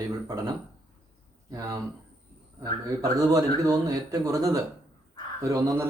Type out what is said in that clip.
Bible പഠനം. ഈ പറഞ്ഞതുപോലെ എനിക്ക് തോന്നുന്നു ഏറ്റവും കുറഞ്ഞത് ഒരു 1.5.